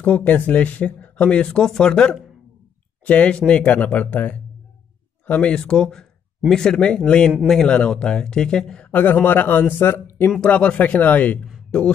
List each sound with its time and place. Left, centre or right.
0.0 s speech: left
5.5 s speech: centre
8.9 s speech: left
10.4 s speech: centre